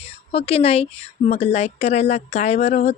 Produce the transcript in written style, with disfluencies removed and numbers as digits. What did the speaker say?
हो की नाही? मग लाईक करायला काय बरं होत?